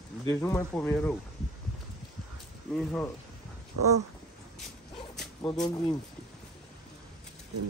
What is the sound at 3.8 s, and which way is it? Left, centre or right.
Speech, right.